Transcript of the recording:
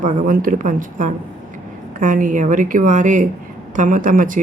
భగవంతుడు పంచుతాడు. కానీ ఎవరికి వారే తమ తమ.